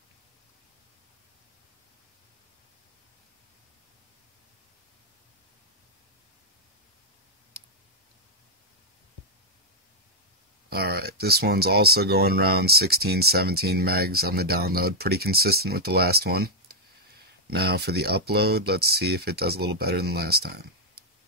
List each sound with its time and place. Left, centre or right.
10.7 s speech: right